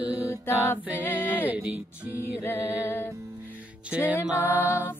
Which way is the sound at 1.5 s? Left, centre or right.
Right.